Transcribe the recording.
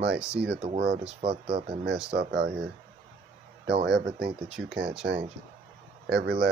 Might see that the world is fucked up and messed up out here. Don't ever think that you can't change it. Every last